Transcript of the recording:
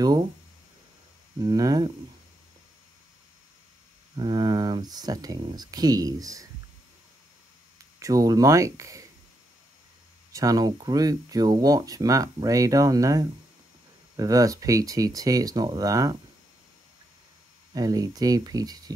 Dual, no. Settings, keys, dual mic, channel group, dual watch, map, radar, no. Reverse PTT, it's not that. LED, PTT.